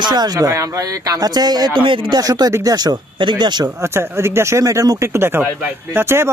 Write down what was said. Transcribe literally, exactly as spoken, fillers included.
আসবে। ভাই, আমরা এই কানে আচ্ছা, এই- এই তুমি এদিক দিয়ে আসো তো, এদিক দিয়ে আসো, এদিক দিয়ে আসো। আচ্ছা, এদিক দিয়ে আসো, এই মেয়েটার মুখটা একটু দেখাও। ভাই, ভাই, please. আচ্ছা।